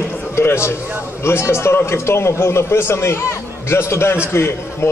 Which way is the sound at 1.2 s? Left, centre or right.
Left.